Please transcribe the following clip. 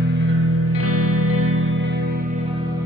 (no speech)